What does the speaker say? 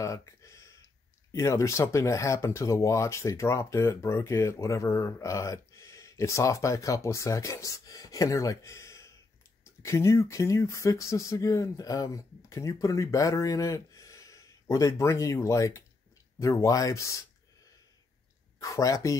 You know, there's something that happened to the watch. They dropped it, broke it, whatever. It's off by a couple of seconds. And they're like, can you fix this again? Can you put a new battery in it? Or they bring you like their wife's crappy